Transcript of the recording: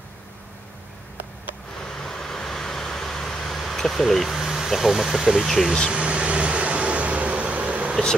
Caerphilly, the home of Caerphilly cheese. It's a